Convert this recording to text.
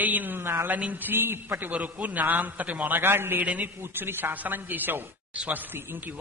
ఇన్నాళ్ల నుంచి ఇప్పటి వరకు నా అంతటి మొనగాడు లేడని కూర్చుని శాసనం చేశావు, స్వస్తి. ఇంక.